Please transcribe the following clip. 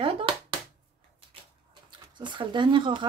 Ce sera le dernier oracle.